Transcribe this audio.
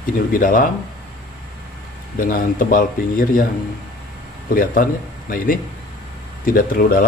Ini lebih dalam dengan tebal pinggir yang kelihatan ya. Nah, ini tidak terlalu dalam.